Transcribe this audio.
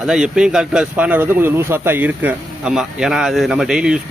அதான் எப்பயும் கழட்டுற ஸ்பானர் வந்து கொஞ்சம் லூஸாக தான் இருக்கும். ஆமாம், ஏன்னா அது நம்ம டெய்லி யூஸ்.